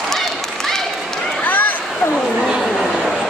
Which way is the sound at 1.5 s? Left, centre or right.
Left.